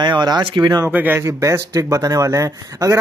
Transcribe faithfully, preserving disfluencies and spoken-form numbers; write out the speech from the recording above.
और आज की वीडियो में आपको एक ऐसी बेस्ट ट्रिक बताने वाले हैं। अगर।